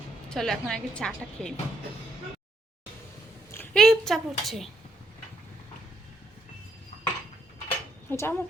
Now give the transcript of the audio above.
চলো এখন আগে চাটা খেয়ে নিই। এই চা পড়ছে, চা।